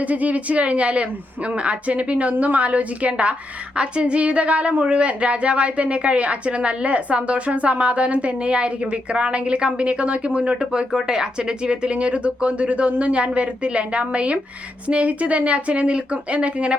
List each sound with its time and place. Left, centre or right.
0.0 s a woman's voice: right
10.9 s a woman's voice: centre